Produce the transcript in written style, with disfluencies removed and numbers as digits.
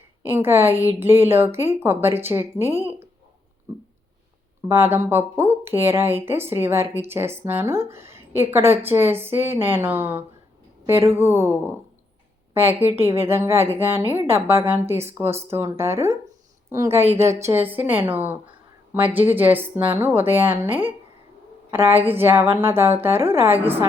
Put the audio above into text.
ఇంకా ఇడ్లీలోకి కొబ్బరి చట్నీ, బాదం పప్పు, కీర అయితే శ్రీవారికి ఇచ్చేస్తున్నాను. ఇక్కడ వచ్చేసి నేను పెరుగు ప్యాకెట్ ఈ విధంగా అది కానీ డబ్బా కానీ తీసుకువస్తూ ఉంటారు. ఇంకా ఇది వచ్చేసి నేను మజ్జిగ చేస్తున్నాను. ఉదయాన్నే రాగి జావన్న తాగుతారు, రాగి.